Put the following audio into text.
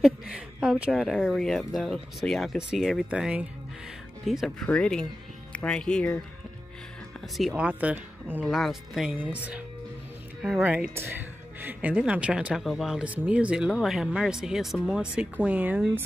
I'm trying to hurry up though, so y'all can see everything. These are pretty right here. I see Arthur on a lot of things. All right. And then I'm trying to talk over all this music. Lord have mercy. Here's some more sequins.